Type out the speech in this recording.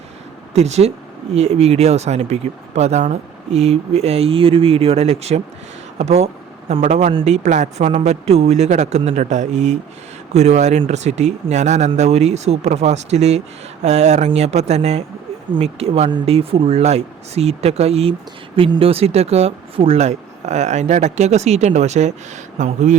തിരിച്ച് ഈ വീഡിയോ അവസാനിപ്പിക്കും. അപ്പോൾ അതാണ് ഈ ഒരു വീഡിയോയുടെ ലക്ഷ്യം. അപ്പോൾ നമ്മുടെ വണ്ടി പ്ലാറ്റ്ഫോം നമ്പർ 2-ൽ കിടക്കുന്നുണ്ട് കേട്ടോ, ഈ ഗുരുവായൂർ ഇന്റർസിറ്റി. ഞാൻ അനന്തപുരി സൂപ്പർ ഫാസ്റ്റിൽ ഇറങ്ങിയപ്പോൾ തന്നെ മിക്ക വണ്ടി ഫുള്ളായി. സീറ്റൊക്കെ, ഈ വിൻഡോ സീറ്റൊക്കെ ഫുള്ളായി. അതിന്റെ ഇടയ്ക്കൊക്കെ സീറ്റുണ്ട്, പക്ഷേ നമുക്ക്.